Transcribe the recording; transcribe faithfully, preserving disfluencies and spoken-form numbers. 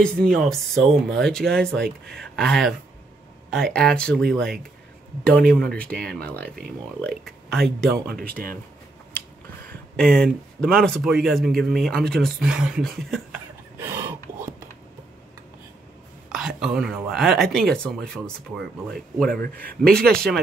Pisses me off so much, guys. Like, I have, I actually, like, don't even understand my life anymore. Like, I don't understand. And the amount of support you guys have been giving me, I'm just gonna... What the? I, oh, I don't know why. I, I think I so much for the support, but, like, whatever. Make sure you guys share my